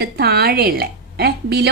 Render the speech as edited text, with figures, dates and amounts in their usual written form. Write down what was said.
താഴെയുള്ള, ബിലോ.